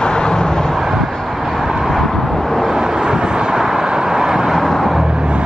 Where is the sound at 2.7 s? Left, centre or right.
Right.